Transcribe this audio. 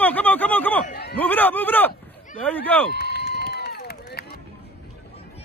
On, come on, come on, come on. Move it up, move it up. There you go.